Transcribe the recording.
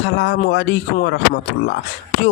আসসালামু আলাইকুম রহমতুল্লাহ। প্রিয়।